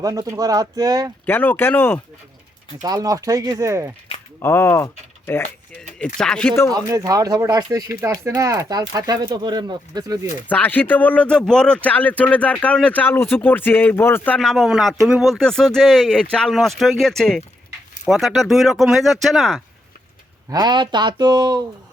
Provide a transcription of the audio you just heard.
আবার নতুন করা হচ্ছে। কেন কেন? চাল নষ্ট হয়ে গেছে। ও, চাষি তো সামনে ঝাড় ঝাপট আসছে, শীত আসছে না, চাল ছাড়তে হবে তো পরে বেচলো দিয়ে। চাষি তো বললো যে বড় চালে চলে যাওয়ার কারণে চাল উঁচু করছি, এই বস্তা নামাবো না। তুমি বলতেছো যে এই চাল নষ্ট হয়ে গেছে, কথাটা দুই রকম হয়ে যাচ্ছে না? হ্যাঁ, তা তো।